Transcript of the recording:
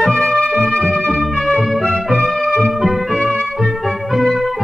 (no speech)